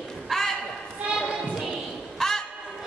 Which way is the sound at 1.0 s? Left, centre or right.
Right.